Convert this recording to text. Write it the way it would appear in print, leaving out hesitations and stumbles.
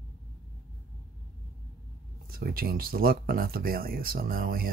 So we changed the look, but not the value. So now we have